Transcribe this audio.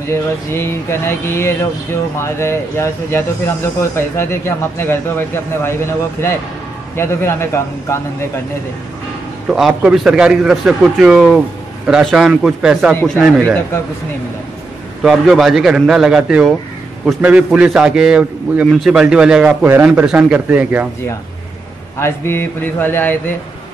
मुझे बस यही कहना है कि ये लोग जो मार रहे या तो फिर हम लोग को पैसा दे कि हम अपने घर पे बैठ के अपने भाई बहनों को खिलाए, या तो फिर हमें काम धंधे करने दे। तो आपको भी सरकार की तरफ से कुछ राशन, कुछ पैसा, कुछ नहीं मिला है? तक का कुछ नहीं मिला। तो आप जो भाजी का धंधा लगाते हो उसमें भी पुलिस आके, म्यूनसिपालिटी वाले आपको हैरान परेशान करते हैं क्या? जी हाँ, आज भी पुलिस वाले आए थे।